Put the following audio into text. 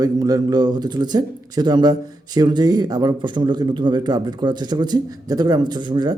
মূল্যায়নগুলো হতে চলেছে, সেহেতু আমরা সেই অনুযায়ী আবার প্রশ্নগুলোকে নতুনভাবে একটু আপডেট করার চেষ্টা করছি, যাতে করে আমাদের ছোটো।